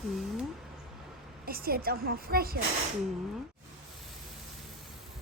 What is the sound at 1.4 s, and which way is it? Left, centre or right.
A woman's voice, right.